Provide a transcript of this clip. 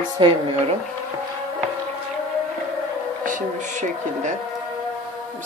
Sevmiyorum. Şimdi şu şekilde.